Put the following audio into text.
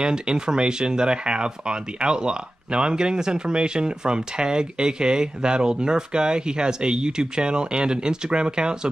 And information that I have on the Outlaw. Now I'm getting this information from Tag, aka that old Nerf guy. He has a YouTube channel and an Instagram account, so